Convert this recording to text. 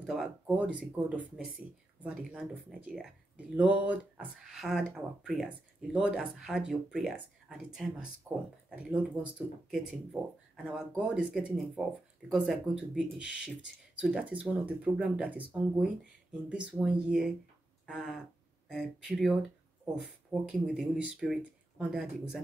But our God is a God of mercy over the land of Nigeria. The Lord has heard our prayers. The Lord has heard your prayers. And the time has come that the Lord wants to get involved. And our God is getting involved because there's going to be a shift. So that is one of the programs that is ongoing in this 1 year period of working with the Holy Spirit under the Hosanna.